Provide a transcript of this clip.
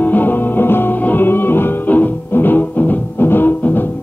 (no speech)